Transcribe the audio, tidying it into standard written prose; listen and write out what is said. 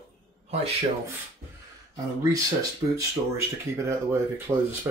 High shelf and a recessed boot storage to keep it out of the way of your clothes, especially.